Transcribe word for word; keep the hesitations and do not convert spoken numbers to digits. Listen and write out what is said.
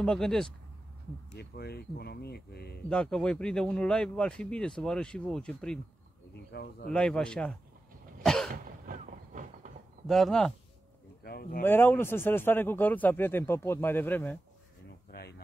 Mă gândesc. E pe economie, că e... Dacă voi prinde unul live, ar fi bine să vă arăt și vouă ce prind. E din cauza live așa. Dar na. Era unul să se răstoarne cu căruța, prieten, pe pod mai devreme. În Ucraina.